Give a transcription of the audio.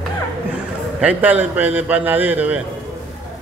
Ahí está el panadero, ve.